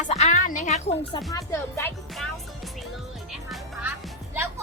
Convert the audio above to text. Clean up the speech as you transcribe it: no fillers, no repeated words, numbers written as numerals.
สะอาดนะคะ คงสภาพเดิมได้ถึง 90%เลยนะคะลูกค้าแล้วก็